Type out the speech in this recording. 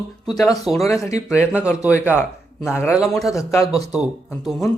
तू त्याला सोडवण्यासाठी प्रयत्न करतोय का? नागराजला मोठा धक्काच बसतो आणि तो म्हणतो.